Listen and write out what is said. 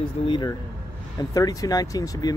Is the leader. And 3219 should be a